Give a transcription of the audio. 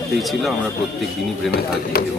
ছিল, আমরা প্রত্যেক দিনই প্রেমে থাকি। এবং